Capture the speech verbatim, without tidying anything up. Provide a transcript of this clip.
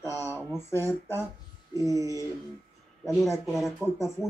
Un'offerta e, e allora ecco la raccolta fondi.